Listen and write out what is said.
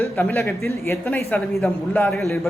தமிழகத்தில் எத்தனை சதவீதம் உள்ளார்கள் என்பது.